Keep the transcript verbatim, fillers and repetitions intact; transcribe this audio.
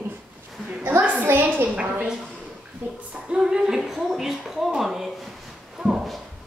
It looks slanted, Mommy. Wait, stop. No, no, no. You pull, you just pull on it. No.